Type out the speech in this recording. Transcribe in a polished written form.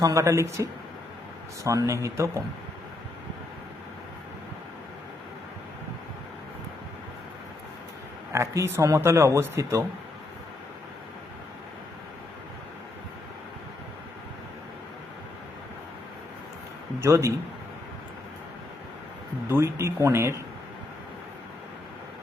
সংজ্ঞাটা লিখছি, সন্নিহিত কোণ। একই সমতলে অবস্থিত যদি দুইটি কোণের